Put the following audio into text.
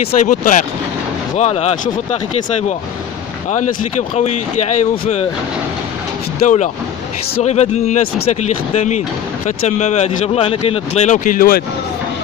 كيصايبوا الطريق. Voilà، شوفوا الطريق كيصايبوها. ها الناس اللي كيبقاو يعايبوا في الدولة، حسوا غير بهاد الناس المساكن اللي خدامين فالتمامه هادي. جاب الله هنا كاينه الضليله وكاين الواد.